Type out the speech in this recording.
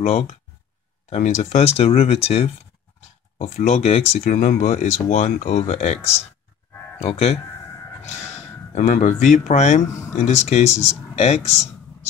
Log. That means the first derivative of log x, if you remember, is 1 over x. Okay? And remember, v prime in this case is x.